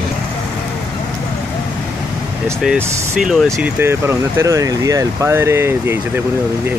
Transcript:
Este es Silo de City TV para un entero en el Día del Padre, 17 de junio de 2019.